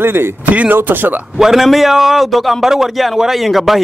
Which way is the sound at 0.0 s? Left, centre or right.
Right.